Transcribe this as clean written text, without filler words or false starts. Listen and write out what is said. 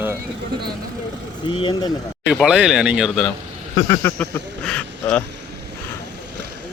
பழையலையா நீங்கள் ஒரு தரம்?